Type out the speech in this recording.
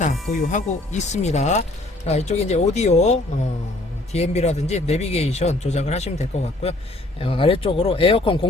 보유하고 있습니다. 자, 이쪽에 이제 오디오, DMB라든지 내비게이션 조작을 하시면 될 것 같고요. 아래쪽으로 에어컨.